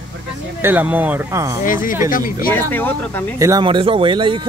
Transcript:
El amor. Ah, significa mi vida. Y este otro también. El amor de su abuela, hija.